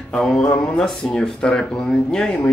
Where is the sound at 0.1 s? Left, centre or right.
Centre.